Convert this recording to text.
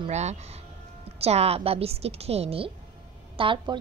আমরা চা বা বিস্কিট খেয়ে নিই। তারপর।